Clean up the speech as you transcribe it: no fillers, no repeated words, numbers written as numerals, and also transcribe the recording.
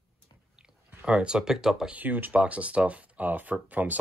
All right, so I picked up a huge box of stuff from